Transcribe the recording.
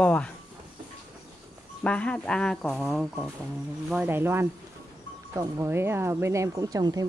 Bò 3HA có voi Đài Loan, cộng với bên em cũng trồng thêm.